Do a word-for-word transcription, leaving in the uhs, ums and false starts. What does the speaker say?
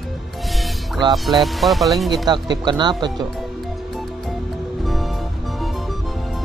Kalau up level paling kita aktifkan apa, cok?